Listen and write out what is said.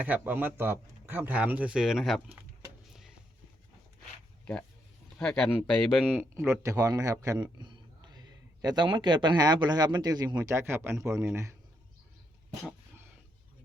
นะครับเอามาตอบคำถามซื่อๆนะครับ ก็ พากันไปเบิ่งรถเจ้าของนะครับคัน แต่ต้องมันเกิดปัญหาพุ่นละครับ มันจึงสิฮู้จักครับ อันพวกนี้นะ